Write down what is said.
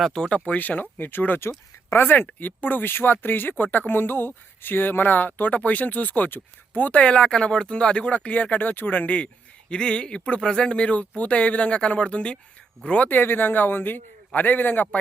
తోట పొజిషన్ మీరు చూడొచ్చు. ప్రజెంట్ ఇప్పుడు విశ్వ 3G కొట్టక ముందు మన తోట పొజిషన్ చూసుకోవచ్చు. పూత ఎలా కనబడుతుందో అది కూడా క్లియర్ కట్గా చూడండి. ఇది ఇప్పుడు ప్రజెంట్ మీరు పూత ఏ విధంగా కనబడుతుంది, గ్రోత్ ఏ విధంగా ఉంది, అదేవిధంగా.